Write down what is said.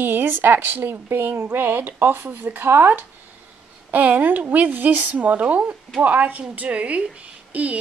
Is actually being read off of the card, and with this model what I can do